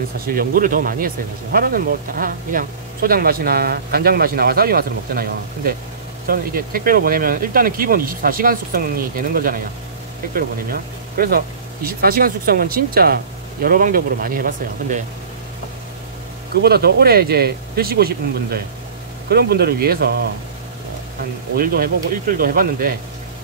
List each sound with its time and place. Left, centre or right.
0.4 s speech: right
16.6 s speech: right
21.5 s speech: right